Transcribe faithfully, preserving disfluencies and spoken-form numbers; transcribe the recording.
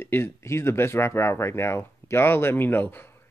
Is he's the best rapper out right now? Y'all let me know.